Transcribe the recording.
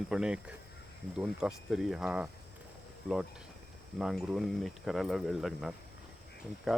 पण 1-2 तास तरी हा प्लॉट नांगरून नीट करायला वेळ लागणार. पण काय.